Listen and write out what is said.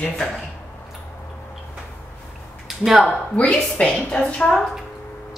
Differently? No. Were you spanked as a child?